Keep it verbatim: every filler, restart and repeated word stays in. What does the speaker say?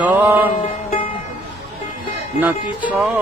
নাকি।